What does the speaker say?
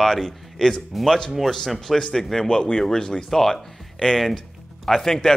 Body is much more simplistic than what we originally thought. And I think that's